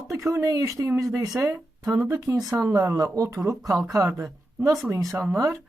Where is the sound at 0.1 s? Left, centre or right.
Right.